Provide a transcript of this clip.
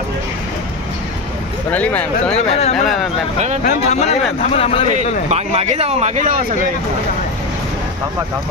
Sonali ma'am, Sonali ma'am, ma'am, ma'am, ma'am, थांबा ना, थांबा ना, आम्हाला भेटलं नाही. मागे जावा, मागे जावा सगळे. थांबा थांबा.